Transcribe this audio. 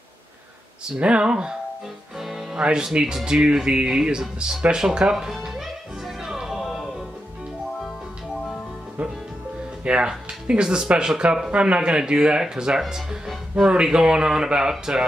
So now, I just need to do the, is it the special cup? Yeah, I think it's the special cup. I'm not gonna do that because we're already going on about